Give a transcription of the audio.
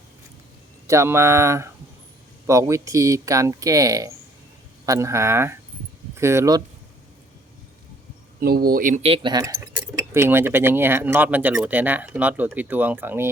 จะมา บอกวิธีการแก้ ปัญหา คือรถ Nouvo MX นะฮะ ปริงมันจะเป็นอย่างนี้ฮะน็อตมันจะหลุดเลยนะน็อตหลุดไปตัวฝั่งนี้